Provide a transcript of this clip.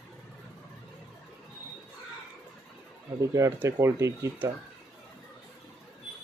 ᱟᱹᱰᱤ ᱜᱟᱲ ᱛᱮ ᱠᱚᱞᱴᱤ ᱜᱤᱛᱟ।